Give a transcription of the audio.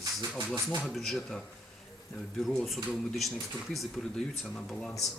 З обласного бюджету бюро судово-медичної експертизи передаються на баланс.